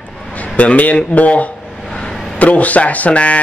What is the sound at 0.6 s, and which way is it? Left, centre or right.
Speech, left.